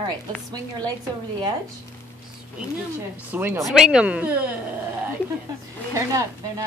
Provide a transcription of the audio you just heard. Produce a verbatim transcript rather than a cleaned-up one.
All right, let's swing your legs over the edge. Swing them. Swing 'em. Swing 'em. They're not, they're not.